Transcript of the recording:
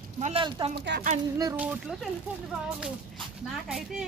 మా లలితమ్మకి అన్ని రూట్లు తెలుసండి బాబు. నాకైతే.